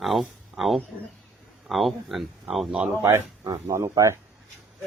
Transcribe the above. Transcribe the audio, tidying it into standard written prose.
เอา เอา เอา นั่น เอา นอนลงไป นอนลงไป